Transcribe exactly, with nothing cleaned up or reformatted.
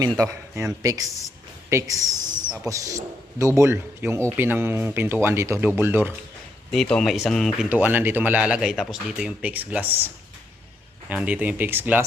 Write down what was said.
To. Ayan, fix, fix. Tapos double yung open ng pintuan dito, double door. Dito may isang pintuan lang dito malalagay, tapos dito yung fixed glass. Ayan, dito yung fixed glass.